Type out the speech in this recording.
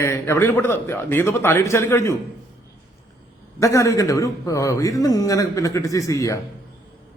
എവിടെയെങ്കിലും പോയിട്ട് നീ ഇതിപ്പോ തലയിടിച്ചാലും കഴിഞ്ഞു. ഇതൊക്കെ ആലോചിക്കണ്ടേ? ഒരു ഇരുന്ന് ഇങ്ങനെ പിന്നെ ക്രിട്ടിസൈസ് ചെയ്യുക.